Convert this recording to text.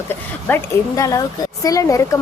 But இந்த அளவுக்கு சில நெருக்கம்.